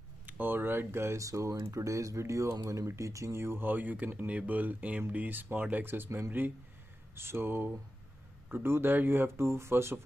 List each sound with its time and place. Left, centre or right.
0.3 s speech: right
1.2 s speech: right